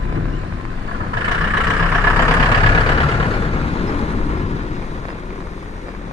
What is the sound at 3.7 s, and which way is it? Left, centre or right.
Vehicle, left.